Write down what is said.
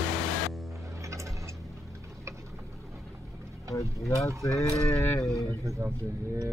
Ase.